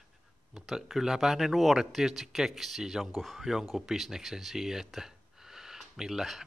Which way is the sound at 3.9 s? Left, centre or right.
Centre.